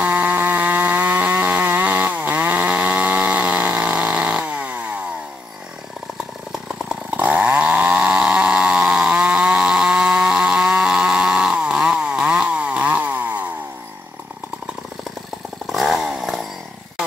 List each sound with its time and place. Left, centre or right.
0.0 s chainsaw: right
7.2 s chainsaw: right
15.6 s chainsaw: centre